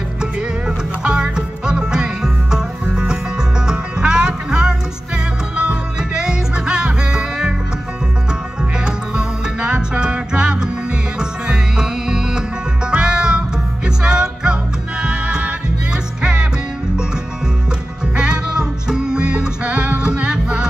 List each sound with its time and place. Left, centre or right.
0.2 s music: centre
18.1 s music: centre